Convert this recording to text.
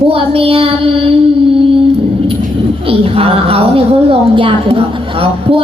ผัวเมีย ไอ้ห่าเอาเนี่ยเขาลองยากอยู่ เอา ผัว